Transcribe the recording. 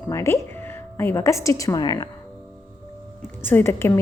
ಮಾಡಿ ಇವಾಗ ಸ್ಟಿಚ್ ಮಾಡೋಣ. ಸೊ ಇದಕ್ಕೆ.